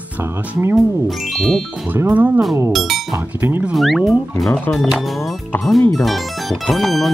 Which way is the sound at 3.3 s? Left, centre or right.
Right.